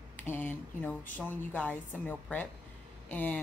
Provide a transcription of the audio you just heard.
And, you know, showing you guys some meal prep. And